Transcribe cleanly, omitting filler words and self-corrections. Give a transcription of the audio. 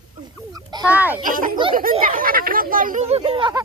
Hai.